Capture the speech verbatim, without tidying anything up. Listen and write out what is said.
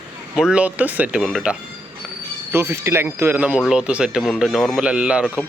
മുള്ളോത്ത് സെറ്റുമുണ്ട് കേട്ടോ. To fifty length വരുന്ന മുള്ളോത്ത് സെറ്റുമുണ്ട്. Normal എല്ലാവർക്കും.